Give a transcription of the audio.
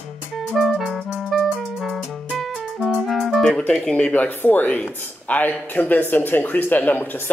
They were thinking maybe like 4 aides. I convinced them to increase that number to